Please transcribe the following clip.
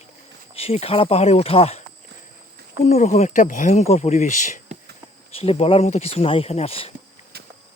সেই খাড়া পাহাড়ে ওঠা অন্যরকম একটা ভয়ঙ্কর পরিবেশ, আসলে বলার মতো কিছু নাই এখানে আর।